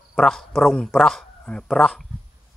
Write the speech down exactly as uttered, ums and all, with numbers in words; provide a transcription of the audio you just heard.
ប្រោះប្រុងប្រោះប្រោះ។